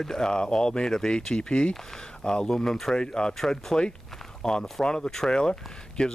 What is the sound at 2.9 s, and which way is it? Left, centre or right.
Speech, left.